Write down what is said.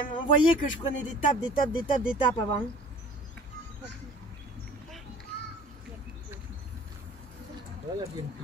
On voyait que je prenais des tapes, des tapes, des tapes, des tapes avant.